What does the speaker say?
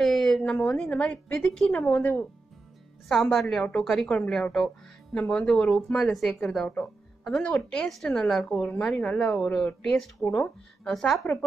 நம்ம வந்து இந்த மாதிரி பிதுக்கி நம்ம வந்து சாம்பார்லேயே ஆகட்டும், கறி குழம்புலேயே ஆகட்டும், நம்ம வந்து ஒரு உப்புமாவில் சேர்க்குறதாகட்டும், அது வந்து ஒரு டேஸ்ட்டு நல்லாயிருக்கும். ஒரு மாதிரி நல்ல ஒரு டேஸ்ட் கூடும். சாப்பிட்றப்போ.